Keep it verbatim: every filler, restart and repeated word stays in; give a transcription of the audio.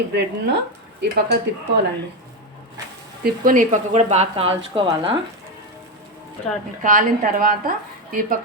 ఈ బ్రెడ్ను ఈ పక్క తిప్పుకోవాలండి. తిప్పుకొని ఈ పక్క కూడా బాగా కాల్చుకోవాలా. కాలిన తర్వాత ఈ పక్క.